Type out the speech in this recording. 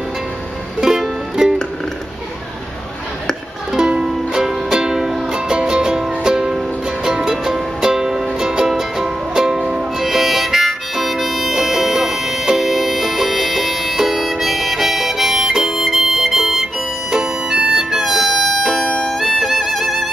(no speech)